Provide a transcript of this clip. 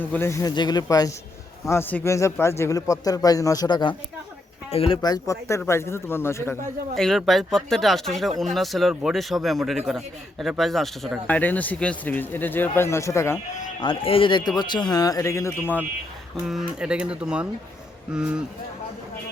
যেগুলি প্রাইস, হ্যাঁ, সিকোয়েন্সের প্রাইস যেগুলি প্রত্যেকের প্রাইস 900 টাকা। এগুলির প্রাইস, প্রত্যেকের প্রাইস কিন্তু তোমার 900 টাকা। এগুলোর প্রাইস প্রত্যেকটা 800 টাকা। অন্য সেলার বডি সব এমব্রয়ডারি করা, এটার প্রাইস 800 টাকা। এটা কিন্তু sequence three piece, এটা যে প্রাইস 900 টাকা। আর এই যে দেখতে পাচ্ছ, হ্যাঁ, এটা কিন্তু তোমার।